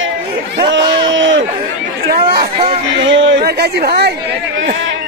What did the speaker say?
গাজী ভাই।